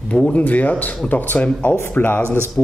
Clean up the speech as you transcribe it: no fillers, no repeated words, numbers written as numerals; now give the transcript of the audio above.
Bodenwert und auch zu einem Aufblasen des